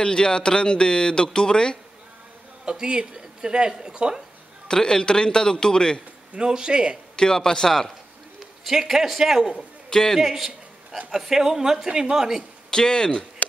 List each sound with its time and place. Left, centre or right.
0.0 s speech: left
2.6 s a man's voice: right
4.6 s speech: left
6.3 s speech: right
7.2 s speech: left
8.6 s a man's voice: centre
9.8 s a man's voice: left
10.2 s a sound: centre
11.1 s speech: centre
12.7 s speech: left